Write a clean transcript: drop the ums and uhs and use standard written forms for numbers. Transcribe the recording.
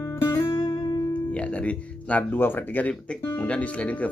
Ya, dari senar 2 fret 3 dipetik, kemudian di sliding ke